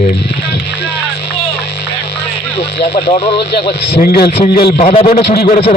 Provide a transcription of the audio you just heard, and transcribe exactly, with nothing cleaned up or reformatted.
একবার dot ball বলছে, একবার সিঙ্গেল সিঙ্গেল। বাধা বনে চুরি করেছে।